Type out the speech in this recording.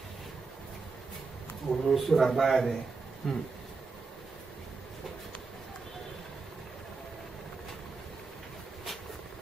O professore Abate.